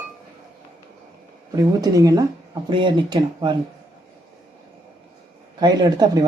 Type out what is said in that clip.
இப்படி ஊற்றுனீங்கன்னா அப்படியே நிற்கணும். பாருங்கள், கையில் எடுத்து அப்படி.